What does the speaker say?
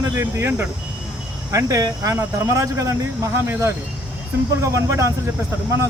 ఏంటి అంటాడు. అంటే ఆయన ధర్మరాజు కదండి, మహామేధావి, సింపుల్గా one word answer చెప్పేస్తాడు. మన